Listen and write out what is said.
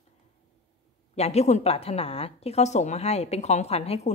อย่างที่คุณปรารถนาที่เขาส่งมาให้เป็นของขวัญให้คุณ